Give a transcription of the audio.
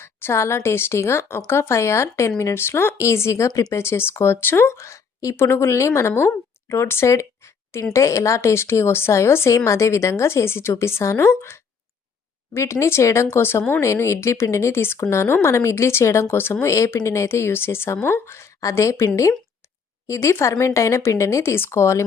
చాలా టేస్టీగా ఒక 5 are 10 మినిట్స్లో ఈజీగా ప్రిపేర్ చేసుకోవచ్చు. ఈ పునుగుల్ని మనము రోడ్ సైడ్ తింటే ఎలా టేస్టీగా వస్తాయో సేమ్ అదే విధంగా చేసి చూపిస్తాను. వీటిని చేయడం కోసము నేను ఇడ్లీ పిండిని తీసుకున్నాను. మనం ఇడ్లీ చేయడం కోసము ఏ పిండిని అయితే యూస్ చేసామో అదే పిండి. ఇది ఫర్మెంట్ అయిన పిండిని తీసుకోవాలి.